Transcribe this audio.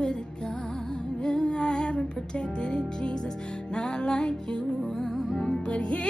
With it, God. I haven't protected it, Jesus, not like you. But here.